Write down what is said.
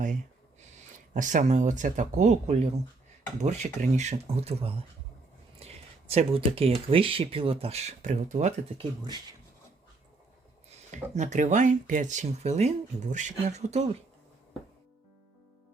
А саме оце такого кольору борщик раніше готували. Це був такий як вищий пілотаж приготувати такий борщ. Накриваємо 5-7 хвилин, і борщик наш готовий.